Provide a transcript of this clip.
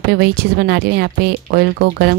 पे वही चीज़ बना रही हूँ। यहाँ पे ऑयल को गर्म।